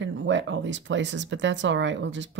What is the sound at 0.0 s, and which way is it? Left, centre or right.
Speech, right.